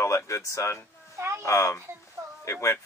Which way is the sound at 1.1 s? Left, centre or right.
Right.